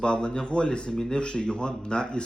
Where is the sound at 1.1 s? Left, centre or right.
Left.